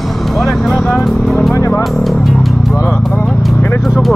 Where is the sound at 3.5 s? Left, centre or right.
Left.